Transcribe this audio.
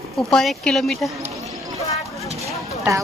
ઉપર 1 કિલોમીટર.